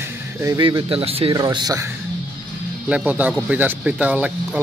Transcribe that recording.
Ei viivytellä siirroissa. Lepotauko pitäisi pitää alle.